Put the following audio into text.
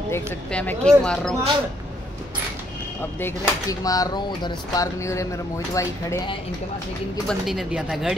देख सकते हैं मैं किक मार रहा हूँ, अब देख रहे हैं किक मार रहा हूँ, उधर स्पार्क नहीं हो रहे। मेरे मोहित भाई खड़े हैं, इनके पास एक इनकी बंदी ने दिया था घड़ी।